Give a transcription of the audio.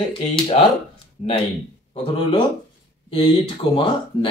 8 আর 9। কত হলো? 8, 9।